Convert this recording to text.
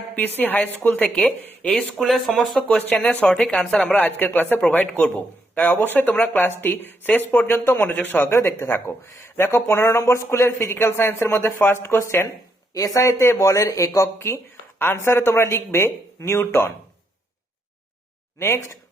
পিসি high school থেকে। এই স্কুলের সমস্ত কোশ্চেনের সঠিক আনসার আমরা আজকের ক্লাসে প্রোভাইড করব, তাই অবশ্যই তোমরা ক্লাসটি শেষ পর্যন্ত মনোযোগ সহকারে দেখতে থাকো। দেখো, 15 নম্বর স্কুলের ফিজিক্যাল সায়েন্সের মধ্যে ফার্স্ট কোশ্চেন, এসআইতে বলের একক কি? আনসারে তোমরা লিখবে নিউটন। নেক্সট।